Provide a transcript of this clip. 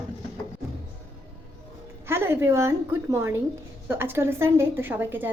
Hello everyone, good morning. তো আজকে হলো সানডে, তো সবাইকে।